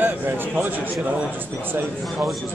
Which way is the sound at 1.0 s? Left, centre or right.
Centre.